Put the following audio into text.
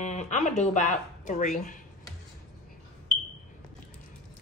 I'm gonna do about 3.